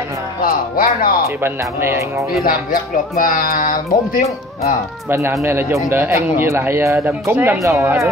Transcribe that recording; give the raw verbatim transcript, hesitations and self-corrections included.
À, quá no. Thì bánh nạm này ăn ngon. Đi làm việc được mà bốn tiếng. À. Bánh nạm này là dùng để ăn với lại đám cúng đám đồ đúng.